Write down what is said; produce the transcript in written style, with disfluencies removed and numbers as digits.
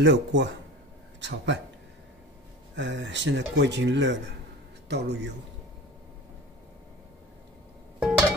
热锅炒饭，现在锅已经热了，倒入油。